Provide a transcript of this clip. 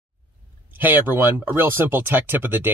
Hey everyone, a real simple tech tip of the day.